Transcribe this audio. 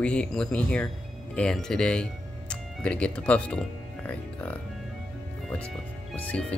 With me here, and today we're gonna get the Puffstool. Alright, let's see if we